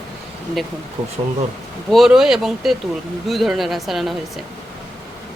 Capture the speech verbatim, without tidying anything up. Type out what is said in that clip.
দেখুন, খুব সুন্দর। বড়ই এবং তেঁতুল দুই ধরনের আচার আনা হয়েছে।